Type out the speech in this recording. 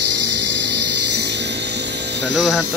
Saludos a todos.